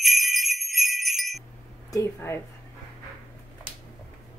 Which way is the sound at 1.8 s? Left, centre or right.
Left.